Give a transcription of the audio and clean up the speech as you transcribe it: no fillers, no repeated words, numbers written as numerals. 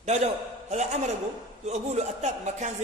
ဒါကြောင့် ဟလာအမရကို သူ အခုလို အသက်မခံစ